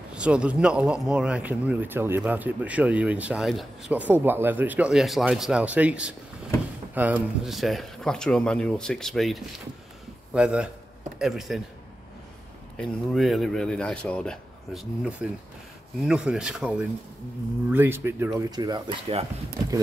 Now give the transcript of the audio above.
So there's not a lot more I can really tell you about it, but show you inside. It's got full black leather, it's got the S-Line style seats. As I say, Quattro manual, 6-speed, leather, everything in really, really nice order. There's nothing at all in least bit derogatory about this car, I can